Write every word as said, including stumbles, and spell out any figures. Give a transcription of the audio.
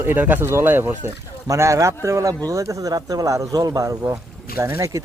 এটার কাছে জল আইয়া পড়ছে। মানে রাত্রেবেলা বোঝা যাইতেছে যে রাত্রেবেলা আরো জল বাড়বো, জানি না কি।